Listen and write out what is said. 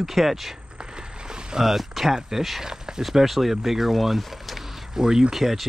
Catch a catfish, especially a bigger one, or you catch